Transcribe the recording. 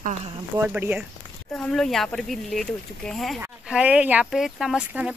हाँ हाँ, बहुत बढ़िया। तो हम लोग यहाँ पर भी लेट हो चुके हैं। हाय, यहाँ पे इतना मस्त हमें।